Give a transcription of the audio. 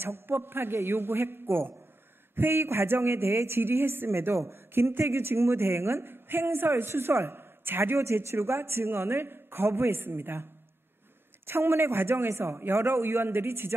적법하게 요구했고 회의 과정에 대해 질의했음에도 김태규 직무대행은 횡설수설, 자료 제출과 증언을 거부했습니다. 청문회 과정에서 여러 의원들이